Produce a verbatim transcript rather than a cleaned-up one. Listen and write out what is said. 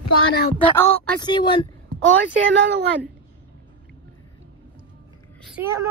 Spot out there. Oh, I see one. Oh, I see another one. See him?